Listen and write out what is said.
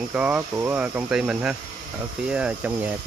Có của công ty mình ha, ở phía trong nhà.